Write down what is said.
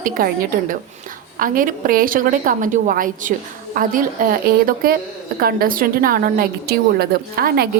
കഴിഞ്ഞിട്ടുണ്ട്. അങ്ങേര് പ്രേക്ഷകരുടെ കമൻറ്റ് വായിച്ച് അതിൽ ഏതൊക്കെ കണ്ടസ്റ്റൻറ്റിനാണോ നെഗറ്റീവ് ഉള്ളത് ആ.